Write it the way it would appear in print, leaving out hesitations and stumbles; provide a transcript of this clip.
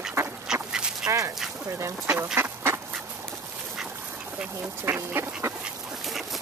Hard for him to eat.